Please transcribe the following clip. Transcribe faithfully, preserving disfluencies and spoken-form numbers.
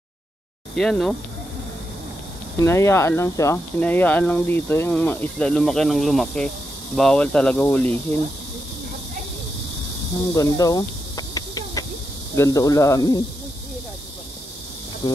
Yan oh. Hinahayaan lang siya. Hinahayaan lang dito yung mga isda lumaki ng lumaki. Bawal talaga hulihin. Ang ganda oh. Ganda ulamin.